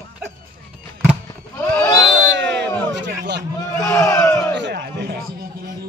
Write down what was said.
Monster block. खेलाडी।